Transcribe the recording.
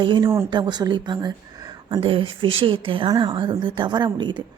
செய்யணுன்ட்டு அவங்க சொல்லியிருப்பாங்க அந்த விஷயத்தை. ஆனால் அது வந்து தவறாக முடியுது.